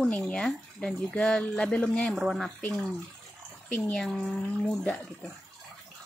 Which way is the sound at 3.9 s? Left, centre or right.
Centre.